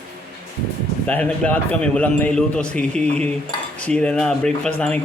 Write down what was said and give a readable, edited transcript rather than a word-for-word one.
Dahil naglakad kami, walang nailuto si Sheila na breakfast namin.